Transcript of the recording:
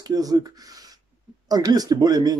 Язык. Английский более-менее.